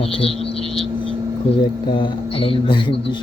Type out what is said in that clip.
সাথে। খুবই একটা আনন্দদায়ক বিষয়।